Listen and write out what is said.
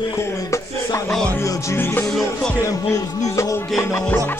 Cohen, All real G's. Fuck them hoes, lose a whole, gain a hoe.